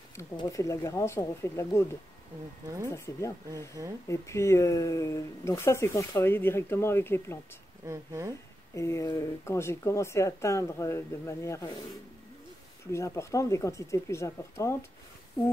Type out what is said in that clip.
Donc on refait de la garance, on refait de la gaude. Ça c'est bien. Et puis, donc ça c'est quand je travaillais directement avec les plantes. Et quand j'ai commencé à teindre de manière plus importante, des quantités plus importantes, ou